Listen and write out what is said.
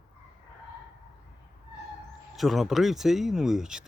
Чорнобривця і, ну, і